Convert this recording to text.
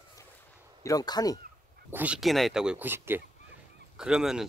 이런 칸이 90개나 있다고요. 90개. 그러면은.